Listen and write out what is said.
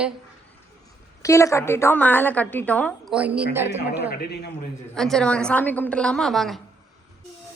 கீழே கட்டிட்டோம், மேலே கட்டிட்டோம். இங்கே இந்த இடத்துக்கு மட்டும். கட்டிட்டீங்கன்னா முடிஞ்சுச்சு. ஆ சரி வாங்க, சாமி கும்பிட்டுலாமா? வாங்க.